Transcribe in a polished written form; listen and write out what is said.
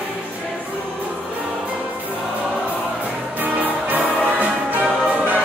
(no speech)